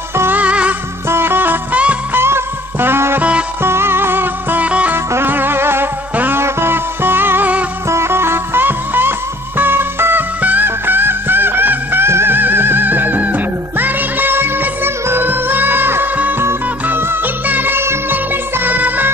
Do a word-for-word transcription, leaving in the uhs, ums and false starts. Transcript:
Mari kawanku semua, kita rayakan bersama.